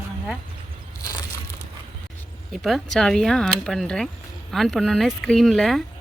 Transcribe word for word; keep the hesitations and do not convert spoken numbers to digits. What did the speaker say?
வாங்க, இப்போ சாவியாக ஆன் பண்ணுறேன். ஆன் பண்ணோன்னே ஸ்க்ரீனில்.